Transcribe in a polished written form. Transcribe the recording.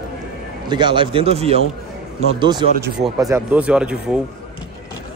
Ligar a live dentro do avião. Não, 12 horas de voo, rapaziada. 12 horas de voo.